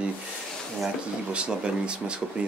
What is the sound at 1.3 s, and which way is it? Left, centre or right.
Speech, right.